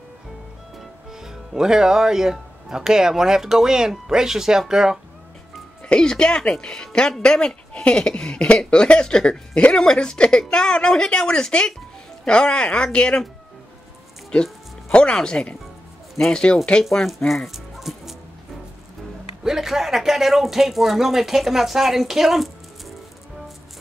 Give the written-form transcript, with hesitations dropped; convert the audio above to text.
Where are you? Okay, I'm gonna have to go in. Brace yourself, girl. He's got it. God damn it. Lester, hit him with a stick. No, don't hit that with a stick. All right, I'll get him. Just hold on a second. Nasty old tapeworm. All right. Willie Clyde, I got that old tapeworm. You want me to take him outside and kill him?